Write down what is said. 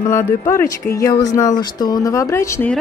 Молодой парочкой я узнала, что новобрачные